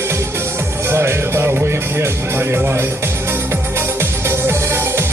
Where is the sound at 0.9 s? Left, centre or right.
Right.